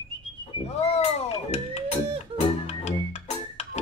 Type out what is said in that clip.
Yo.